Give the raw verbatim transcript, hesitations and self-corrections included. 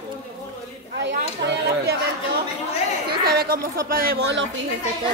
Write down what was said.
Allá está, ya la fui a ver yo. Sí, se ve como sopa de bolo, fíjense.